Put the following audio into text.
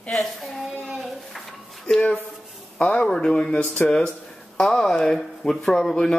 Yes. If I were doing this test, I would probably not.